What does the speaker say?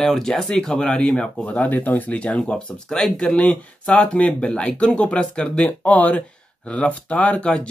और जैसे ही खबर आ रही है मैं आपको बता देता हूं, इसलिए चैनल को आप सब्सक्राइब कर लें, साथ में बेल आइकन को प्रेस कर दें। और रफ्तार का